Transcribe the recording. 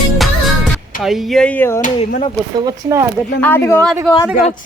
అయ్యయ్యో, నువ్వు ఏమైనా కొత్తగా వచ్చినా గట్ల? అదిగో అదిగో అదిగో.